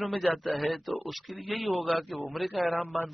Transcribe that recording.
में जाता है तो उसके लिए यही होगा कि वो उम्रे का एहराम बांध।